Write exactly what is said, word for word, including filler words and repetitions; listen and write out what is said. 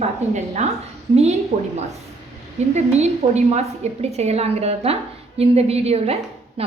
பார்த்தீங்கன்னா மீன் பொடி மாஸ். இந்த மீன் பொடி மாஸ் எப்படி செய்யலாங்கிறத தான் இந்த வீடியோவில்.